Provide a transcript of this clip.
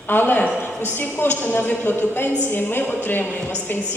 Але усі кошти на виплату пенсії ми отримуємо з пенсійного.